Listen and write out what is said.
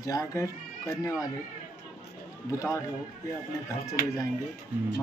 जागर करने वाले बुतार लोग ये अपने घर चले जाएंगे।